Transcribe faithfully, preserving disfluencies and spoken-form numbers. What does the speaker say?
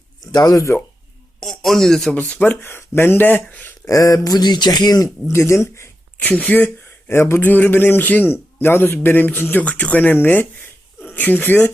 Daha doğrusu on yedi sıfır sıfır. Ben de e, bu videoyu çekeyim dedim. Çünkü e, bu duyuru benim için, daha doğrusu benim için çok çok önemli. Çünkü.